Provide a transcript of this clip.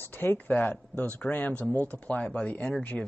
Take those grams and multiply it by the energy of